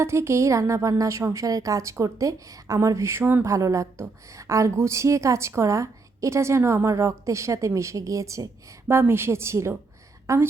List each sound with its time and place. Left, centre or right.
0.0 s a woman's voice: right
3.4 s a woman's voice: right
8.9 s a woman's voice: right